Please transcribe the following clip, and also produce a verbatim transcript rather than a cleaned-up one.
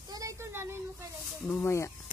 Ito, ito, nanin mo kay Ito. Mamaya.